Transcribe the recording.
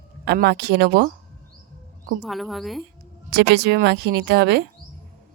আমি মাখিয়ে নেব। খুব ভালোভাবে চেপে চেপে মাখিয়ে নিতে হবে।